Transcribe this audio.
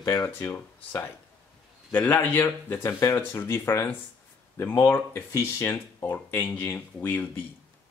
Temperature side. The larger the temperature difference, the more efficient our engine will be.